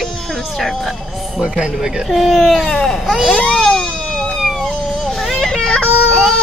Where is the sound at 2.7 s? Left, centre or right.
Centre.